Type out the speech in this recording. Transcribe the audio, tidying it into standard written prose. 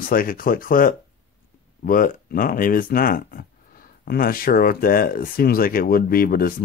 It's like a KlickClip, but no, maybe it's not. I'm not sure about that. It seems like it would be, but it's